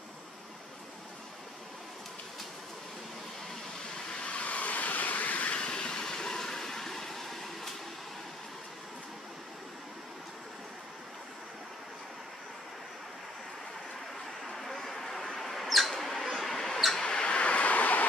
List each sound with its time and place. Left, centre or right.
4.2 s vehicle: left
5.6 s train: left; by 7.7 s centre
14.6 s a sound: centre
17.0 s vehicle: left